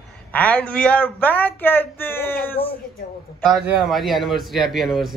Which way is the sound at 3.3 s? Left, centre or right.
Centre.